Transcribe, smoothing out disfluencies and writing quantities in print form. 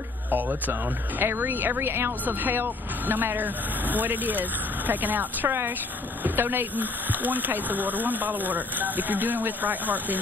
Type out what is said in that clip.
All its own. Every ounce of help, no matter what it is, taking out trash, donating one case of water, one bottle of water. If you're doing it with right heart, then